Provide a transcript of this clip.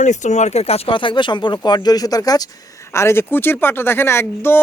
Stone ওয়ার্কের কাজ করা থাকবে, সম্পূর্ণ কট জরি সুতার কাজ। আর এই যে কুচির পাটটা দেখেন, একদম।